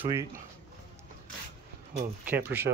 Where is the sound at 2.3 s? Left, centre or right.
Centre.